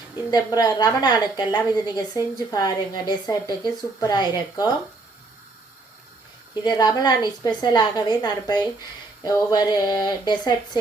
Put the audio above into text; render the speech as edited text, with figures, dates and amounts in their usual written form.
இந்த ரமணானுக்கெல்லாம் இது நீங்கள் செஞ்சு பாருங்கள். டெசர்ட்டுக்கு சூப்பராக இருக்கும். இது ரமலான் ஸ்பெஷலாகவே நான் இப்போ ஒவ்வொரு டெசர்ட்.